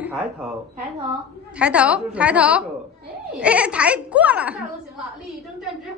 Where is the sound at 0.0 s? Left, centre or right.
Centre.